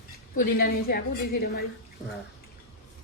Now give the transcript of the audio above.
પુદીનાની છે, આપું દીધી તમારી. હા.